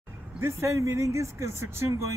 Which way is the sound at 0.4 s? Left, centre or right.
Right.